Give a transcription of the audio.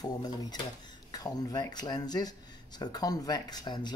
4mm convex lenses. So convex lens.